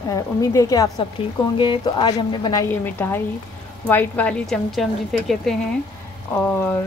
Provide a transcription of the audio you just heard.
उम्मीद है कि आप सब ठीक होंगे। तो आज हमने बनाई है मिठाई, वाइट वाली चमचम जिसे कहते हैं, और।